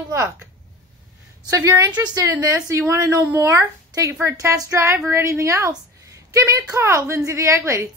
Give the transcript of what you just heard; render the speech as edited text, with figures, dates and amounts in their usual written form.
Look. So if you're interested in this, or you want to know more, take it for a test drive or anything else, give me a call, Lindsay the Ag Lady,